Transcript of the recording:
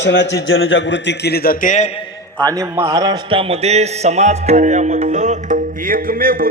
आरक्षणाची जनजागृती केली जाते आणि महाराष्ट्रामध्ये समाज कार्यामधलं एकमेव.